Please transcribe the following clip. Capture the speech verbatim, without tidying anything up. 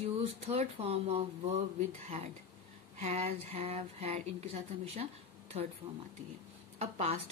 Use third form of verb with had. Has, have, had, इनके साथ हमेशा third form आती है। अब पास्ट।